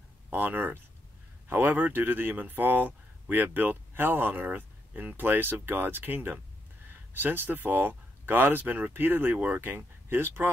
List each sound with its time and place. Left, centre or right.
0.3 s speech: right